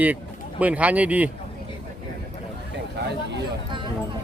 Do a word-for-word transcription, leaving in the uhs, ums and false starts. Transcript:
อีกเปิ้นค้าใหญ่ดี แข่งขายดี อืม